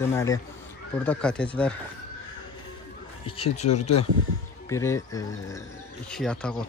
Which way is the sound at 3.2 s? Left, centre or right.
Centre.